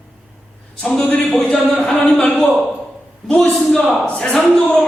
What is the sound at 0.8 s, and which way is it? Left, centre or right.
Speech, centre.